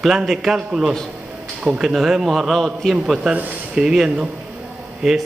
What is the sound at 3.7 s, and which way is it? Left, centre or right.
A man's voice, centre.